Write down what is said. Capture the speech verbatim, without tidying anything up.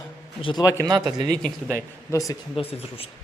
Житлова кімната для літніх людей. Досить, досить зручно.